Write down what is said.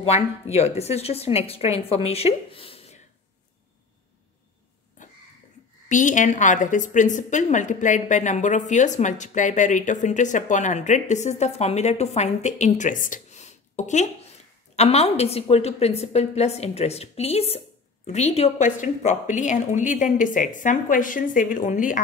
1 year. This is just an extra information. PNR, that is principal multiplied by number of years multiplied by rate of interest upon 100. This is the formula to find the interest. Okay. Amount is equal to principal plus interest. Please read your question properly and only then decide. Some questions they will only